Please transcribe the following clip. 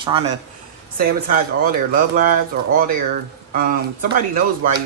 Trying to sabotage all their love lives or all their, somebody knows why you.